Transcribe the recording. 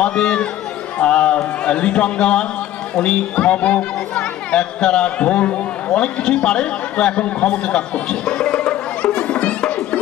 আমাদের লিটন দেওয়ান, উনি খবক, একতারা, ঢোল অনেক কিছুই পারে, তো এখন খবকে কাজ করছে।